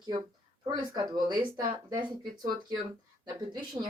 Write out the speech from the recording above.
Проліска дволиста 10%, на підвищення.